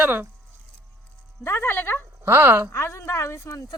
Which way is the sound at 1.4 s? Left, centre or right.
Left.